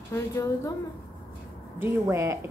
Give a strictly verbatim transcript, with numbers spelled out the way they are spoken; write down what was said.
Я делаю дома. Do you wear a